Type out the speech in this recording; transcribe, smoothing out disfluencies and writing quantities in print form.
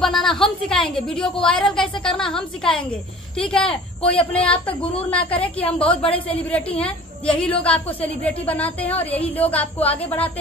बनाना हम सिखाएंगे, वीडियो को वायरल कैसे करना हम सिखाएंगे, ठीक है। कोई अपने आप पे गुरूर ना करे कि हम बहुत बड़े सेलिब्रिटी हैं। यही लोग आपको सेलिब्रिटी बनाते हैं और यही लोग आपको आगे बढ़ाते हैं।